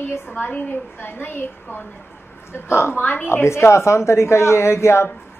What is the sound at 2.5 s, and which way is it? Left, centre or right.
Speech, left.